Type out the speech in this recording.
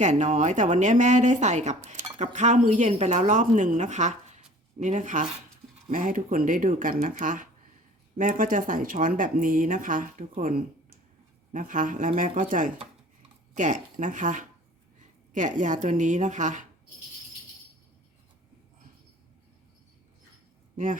แก่น้อย แต่วันนี้แม่ได้ใส่กับข้าวมื้อเย็นไปแล้วรอบหนึ่งนะคะ นี่นะคะ แม่ให้ทุกคนได้ดูกันนะคะ แม่ก็จะใส่ช้อนแบบนี้นะคะ ทุกคนนะคะ แล้วแม่ก็จะแกะนะคะ แกะยาตัวนี้นะคะ เนี่ย